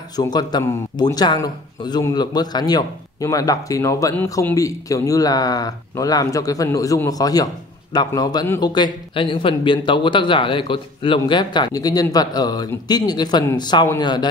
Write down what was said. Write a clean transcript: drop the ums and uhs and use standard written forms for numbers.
Xuống còn tầm 4 trang thôi, nội dung lược bớt khá nhiều. Nhưng mà đọc thì nó vẫn không bị kiểu như là nó làm cho cái phần nội dung nó khó hiểu. Đọc nó vẫn ok. Đây, những phần biến tấu của tác giả đây có lồng ghép cả những cái nhân vật ở tít những cái phần sau như là đây.